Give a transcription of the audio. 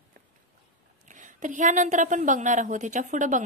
तर ह्यानंतर आपण बघणार आहोत, ह्याच्या पुढे बघणार.